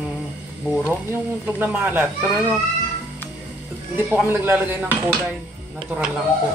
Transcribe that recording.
Buro, yung itlog na maalat. Pero ano, hindi po kami naglalagay ng kulay. Natural lang po.